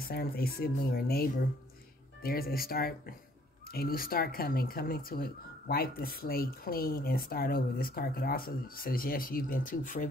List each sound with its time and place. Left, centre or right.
0.0 s speech: left